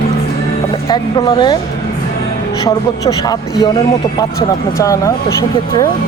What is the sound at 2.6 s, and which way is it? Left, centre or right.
Speech, centre.